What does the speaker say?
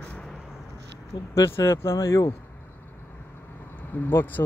Bu bir taraflama yo'l. Bog'cha.